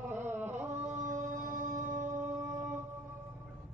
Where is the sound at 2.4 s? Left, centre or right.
Right.